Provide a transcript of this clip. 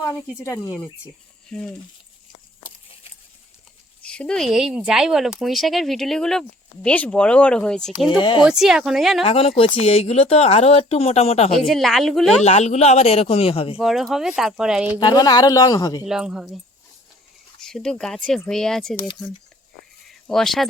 আমি কিছুটা নিয়ে নিচ্ছি। শুধু এই যাই বলো, পুঁই শাকের ভিটুলিগুলো বেশ বড় বড় হয়েছে, কিন্তু কচি এখনো জানো? এখনো কচি, এইগুলো তো আরো একটু মোটা মোটা হবে। এই যে লালগুলো, এই লালগুলো আবার এরকমই হবে, বড় হবে, তারপর আর এইগুলো তার মানে আরো লং হবে, লং হবে। শুধু গাছে হয়ে আছে দেখুন, অসাধারণ।